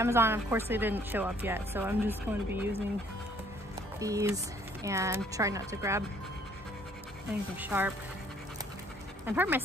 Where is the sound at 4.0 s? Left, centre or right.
Centre.